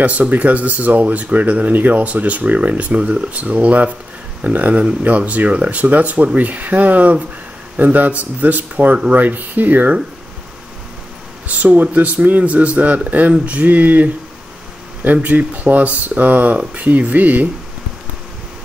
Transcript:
Yeah, so because this is always greater than, and you can also just rearrange, just move it to the left, and then you'll have 0 there. So that's what we have, and that's this part right here. So what this means is that mg plus PV.